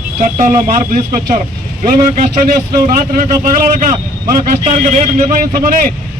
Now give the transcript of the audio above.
చట్టంలో మార్పు తీసుకొచ్చారు. ఈరోజు మనం కష్టం చేస్తున్నాం, రాత్రి అనక పగలనక మన కష్టానికి రేటు నిర్ణయించమని.